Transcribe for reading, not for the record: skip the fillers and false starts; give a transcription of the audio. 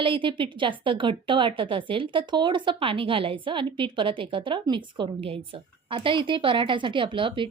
इथे पीठ जास्त घट्ट वाटत असेल तर थोडंसं पाणी घालायचं आणि पीठ परत एकत्र मिक्स करून घ्यायचं. आता इथे पराठ्यासाठी आपलं पीठ.